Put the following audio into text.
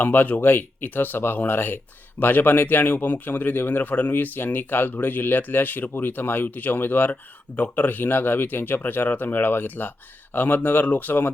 अंबाजोगाई इथं सभा होणार आहे. भाजपा नेते आणि उपमुख्यमंत्री देवेंद्र फडणवीस यांनी काल धुळे जिल्ह्यातल्या शिरपूर इथं महायुतीच्या उमेदवार डॉक्टर हिना गावित यांच्या प्रचारार्थ मेळावा घेतला. अहमदनगर लोकसभा.